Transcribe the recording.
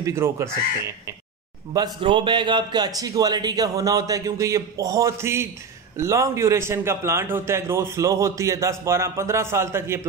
भी ग्रो कर सकते हैं। बस ग्रो बैग आपका अच्छी क्वालिटी का होना होता है, क्योंकि ये बहुत ही लॉन्ग ड्यूरेशन का प्लांट होता है, ग्रोथ स्लो होती है, 10, 12, 15 साल तक ये।